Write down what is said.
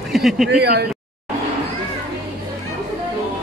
Real.